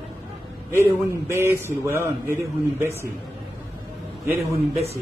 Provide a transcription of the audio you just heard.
Eres un imbécil, weón. Eres un imbécil. Eres un imbécil.